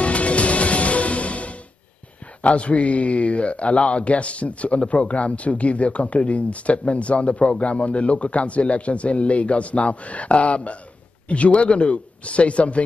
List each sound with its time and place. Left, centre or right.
0.0 s music: left
2.4 s a man's voice: left